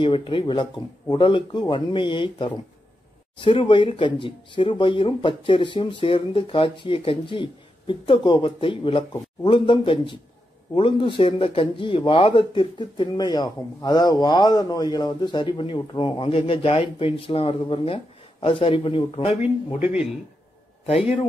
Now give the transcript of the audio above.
ஆகியவற்றை விளக்கும். உடலுக்கு வன்மையை தரும். சிறுபயிறு கஞ்சி. சிறுபயிரும் பச்சரிசியும் சேர்ந்து காய்ச்சிய கஞ்சி பித்த கோபத்தை விளக்கும். உளுந்தங்கஞ்சி. உளுந்து சேர்ந்த கஞ்சி வாதத்திற்கு திண்மையாகும். அதாவது வாத நோய்களை சரி பண்ணி விட்டுரும். அங்கங்கே ஜாயிண்ட் பெயின்ஸ்லாம் வருது பாருங்க, அது சரி பண்ணி விட்டுரும். உணவின் முடிவில் தயிர்.